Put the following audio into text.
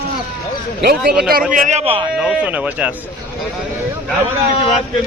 950 રૂપિયા છે ભાઈ. 950.